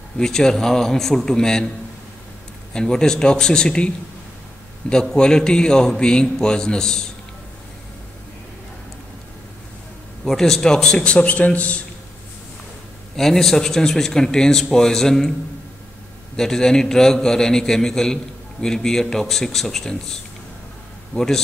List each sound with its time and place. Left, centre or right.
0.2 s a man's voice: centre
2.7 s a man's voice: centre
5.0 s a man's voice: centre
10.2 s a man's voice: centre; by 11.8 s left
13.1 s a man's voice: centre
16.3 s a man's voice: centre